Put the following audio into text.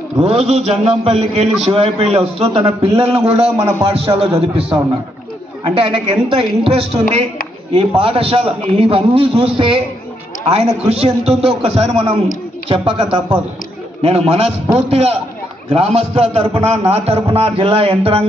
రోజు జంగంపల్లికి వెళ్ళి శివాయిపల్లి వస్తూ తన పిల్లల్ని కూడా మన పాఠశాలలో చదివిస్తూ ఉన్నాడు. అంటే ఆయనకి ఎంత ఇంట్రెస్ట్ ఉంది ఈ పాఠశాల. ఇవన్నీ చూస్తే ఆయన కృషి ఎంత ఉందో ఒక్కసారి మనం చెప్పక తప్పదు. నేను మనస్ఫూర్తిగా గ్రామస్తుల తరపున, నా తరపున, జిల్లా యంత్రాంగం.